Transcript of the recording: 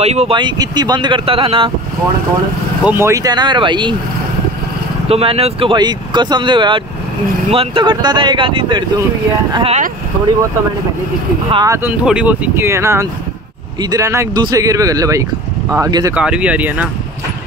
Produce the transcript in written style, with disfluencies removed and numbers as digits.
भाई वो बाइक इतनी बंद करता था ना। कौन कौन? वो मोहित है ना मेरा भाई, तो मैंने उसको भाई कसम से यार मन तो करता था एक आधी दर्द दूं है। थोड़ी बहुत तो मैंने पहले सीखी हुई है। हाँ तुम थोड़ी बहुत सीखी हुई है ना। इधर है ना एक दूसरे गियर पे कर ले बाइक, आगे से कार भी आ रही है ना।